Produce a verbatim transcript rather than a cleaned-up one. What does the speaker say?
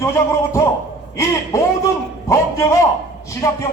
조작으로부터 이 모든 범죄가 시작되었.